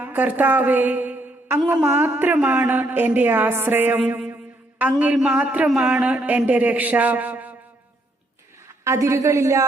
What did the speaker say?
കർത്താവേ, അങ്ങ് മാത്രമാണ് എന്റെ ആശ്രയം, അങ്ങിൽ മാത്രമാണ് എന്റെ രക്ഷ. അതിരുകളില്ലാ.